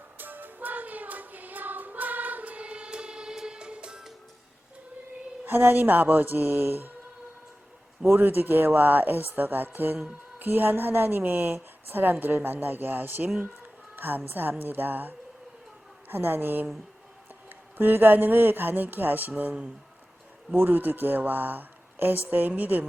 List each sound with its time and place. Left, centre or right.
0.2 s music: right; by 4.0 s centre
5.5 s speech: right
8.0 s a woman's voice: right
13.9 s a sound: right
14.6 s a woman's voice: right
17.7 s speech: right
20.6 s speech: right